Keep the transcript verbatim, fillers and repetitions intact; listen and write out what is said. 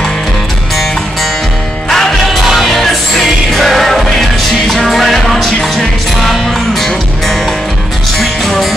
I've been longing to see her when she's around. She takes my blues away. Sweet Marie.